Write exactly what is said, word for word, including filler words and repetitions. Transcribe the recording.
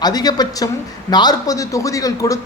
அதிகபட்சம் நாற்பது தொகுதிகள் கொடுத்து.